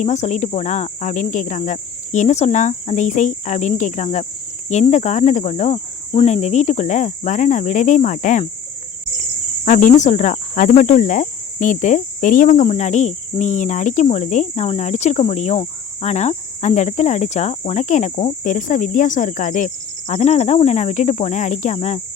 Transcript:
சொல்லிட்டு போனா அப்படின்னு கேட்குறாங்க. என்ன சொன்னா அந்த இசை அப்படின்னு கேட்குறாங்க. எந்த காரணத்தை கொண்டும் உன்னை இந்த வீட்டுக்குள்ளே வர நான் விடவே மாட்டேன் அப்படின்னு சொல்கிறா. அது மட்டும் இல்லை, நேற்று பெரியவங்க முன்னாடி நீ என்னை அடிக்கும் பொழுதே நான் உன்னை அடிச்சிருக்க முடியும். ஆனால் அந்த இடத்துல அடித்தா உனக்கு எனக்கும் பெருசாக வித்தியாசம் இருக்காது. அதனால தான் உன்னை நான் விட்டுட்டு போனேன் அடிக்காமல்.